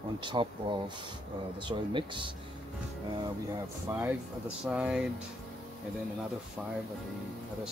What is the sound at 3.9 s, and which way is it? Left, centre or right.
Speech, centre.